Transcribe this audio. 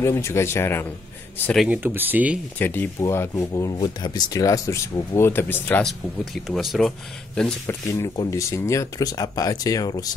Juga jarang. Sering itu besi, jadi buat bubut habis dilas terus bubut, habis dilas bubut gitu Mas Bro. Dan seperti ini kondisinya. Terus apa aja yang rusak?